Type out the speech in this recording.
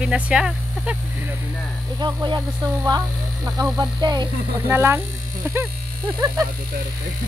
Na siya. Ginabi na. Ikaw, kuya, gusto mo ba? Nakahubad ka eh. Huwag na lang. Mga Duterte.